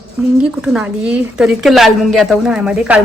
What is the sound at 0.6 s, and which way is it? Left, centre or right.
A woman's voice, centre.